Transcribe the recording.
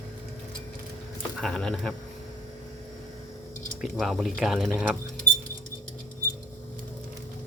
ผ่านแล้วนะครับ ปิดวาล์วบริการเลยนะครับ